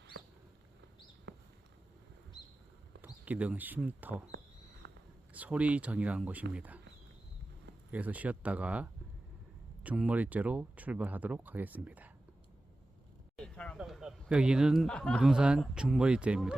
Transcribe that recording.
토끼등 쉼터 소리정이라는 곳입니다. 여기서 쉬었다가 중머리재로 출발하도록 하겠습니다. 여기는 무등산 중머리재입니다.